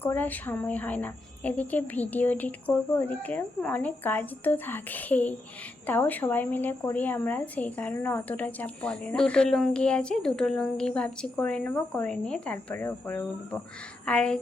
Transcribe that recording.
করার সময় হয় না। এদিকে ভিডিও এডিট করবো, ওদিকে অনেক কাজ তো থাকেই, তাও সবাই মিলে করি আমরা, সেই কারণে অতটা চাপ পড়ে না। দুটো লুঙ্গি আছে, দুটো লুঙ্গি ভাবছি করে নেবো, করে নিয়ে তারপরে ওপরে উঠবো। আর এই।